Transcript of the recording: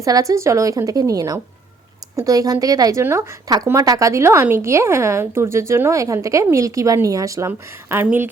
আছে, চলো এখান থেকে নিয়ে নাও। তো এখান থেকে তাই জন্য ঠাকুমা টাকা দিল, আমি গিয়ে তুর্যের জন্য এখান থেকে মিল্কি বার নিয়ে আসলাম। আর মিল্কি।